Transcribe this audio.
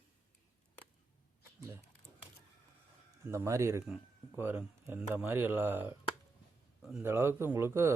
இந்த மாதிரி இருக்குங்க பாருங்க. இந்த மாதிரி எல்லா இந்த அளவுக்கு உங்களுக்கு.